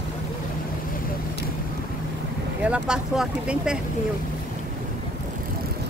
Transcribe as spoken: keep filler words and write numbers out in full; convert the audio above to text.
Ela passou aqui bem pertinho.